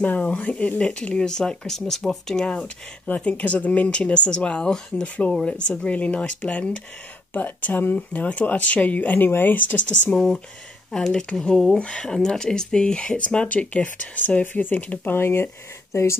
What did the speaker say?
Smell. It literally was like Christmas wafting out, and I think because of the mintiness as well and the floral, it's a really nice blend. But no, I thought I'd show you anyway. It's just a small little haul, and that is the It's Magic gift. So if you're thinking of buying it, those